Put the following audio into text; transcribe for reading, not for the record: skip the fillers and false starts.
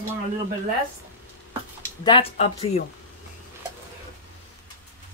Want a little bit less? That's up to you.